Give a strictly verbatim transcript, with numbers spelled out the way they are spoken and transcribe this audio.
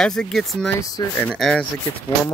As it gets nicer and as it gets warmer,